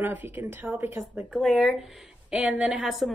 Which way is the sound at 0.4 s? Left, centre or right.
Right.